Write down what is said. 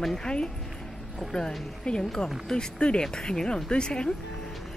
Mình thấy cuộc đời nó vẫn còn tươi tươi đẹp, vẫn còn tươi sáng.